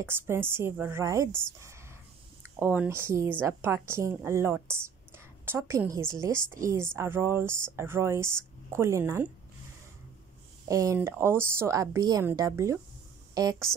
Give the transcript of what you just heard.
Expensive rides on his parking lot. Topping his list is a Rolls-Royce Cullinan and also a BMW X.